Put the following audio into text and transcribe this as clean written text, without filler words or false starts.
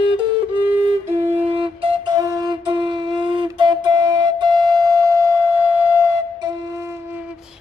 (no speech)